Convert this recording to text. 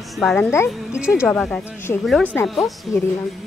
বারান্দায় কিছু জবা গাছ, সেগুলোর স্ন্যাপও দিয়ে দিলাম।